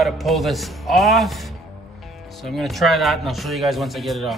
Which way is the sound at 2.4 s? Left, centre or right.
Centre.